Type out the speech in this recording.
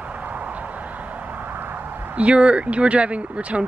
You were driving Raton